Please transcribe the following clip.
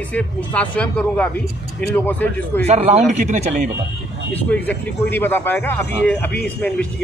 से पूछताछ स्वयं करूंगा अभी इन लोगों से जिसको। सर राउंड कितने चले ये बता दीजिए। इसको एग्जैक्टली कोई नहीं बता पाएगा अभी, ये अभी इसमें इन्वेस्टिगेशन।